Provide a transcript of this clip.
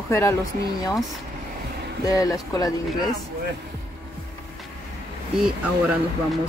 Recoger a los niños de la escuela de inglés y ahora nos vamos.